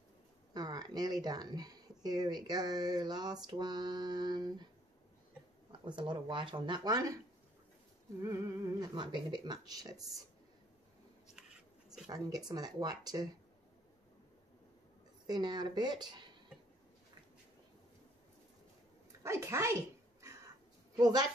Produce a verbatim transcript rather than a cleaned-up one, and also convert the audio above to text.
All right, nearly done. Here we go, last one. That was a lot of white on that one. Mm, that might have been a bit much. Let's see if I can get some of that white to thin out a bit. Okay, well that